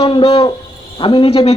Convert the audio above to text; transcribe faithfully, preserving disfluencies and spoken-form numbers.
আমি নিজে।